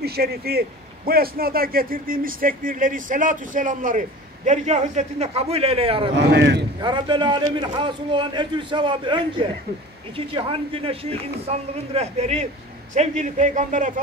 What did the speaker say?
Şerifi bu esnada getirdiğimiz tekbirleri, selatü selamları dergâh hizmetinde kabul eyle ya Rabbi. Amin. Ya Rabbel Alemin hasıl olan ecr sevabı önce iki cihan güneşi, insanlığın rehberi, sevgili Peygamber Efendimiz.